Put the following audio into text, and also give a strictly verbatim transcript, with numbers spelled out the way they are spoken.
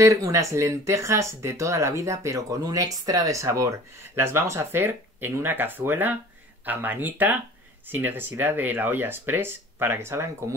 Unas lentejas de toda la vida, pero con un extra de sabor. Las vamos a hacer en una cazuela, a manita, sin necesidad de la olla express, para que salgan con